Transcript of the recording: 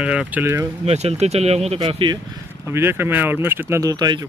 अगर आप चले जाओ, मैं चलते चले जाऊँगा तो काफ़ी है। अभी देख रहे मैं ऑलमोस्ट इतना दूर तो आ ही चुका।